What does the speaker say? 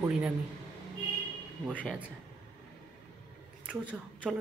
পরিণামী বসে আছে। চলো।